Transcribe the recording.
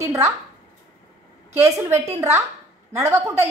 పెట్టిండ్రా? కేసులు పెట్టిండ్రా? నడవకుండా.